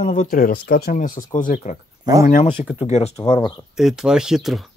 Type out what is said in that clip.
Навътре, разкачам я с козия крак. Ама нямаше, като ги разтоварваха. Е, това е хитро.